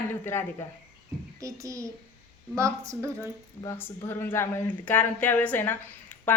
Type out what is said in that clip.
आणली होती राधिका? किती बॉक्स भरून. बॉक्स भरून जांभळं आणली, कारण त्यावेळेस आहे ना.